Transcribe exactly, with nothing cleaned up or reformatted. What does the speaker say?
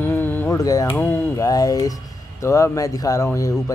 उड़ गया हूँ गाइस। तो अब मैं दिखा रहा हूँ ये ऊपर।